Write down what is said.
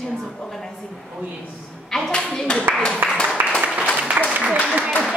Terms of organizing. Oh yes. I just named the place.